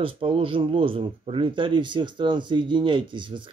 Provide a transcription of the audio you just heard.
Расположен лозунг «Пролетарии всех стран, соединяйтесь!»